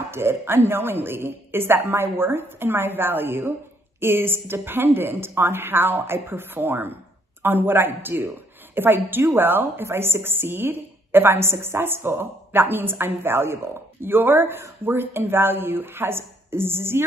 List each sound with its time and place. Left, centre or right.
0.1 s a woman's voice: right